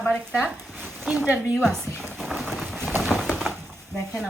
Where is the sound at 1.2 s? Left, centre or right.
Right.